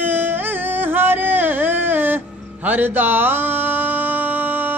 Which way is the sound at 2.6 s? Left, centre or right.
Right.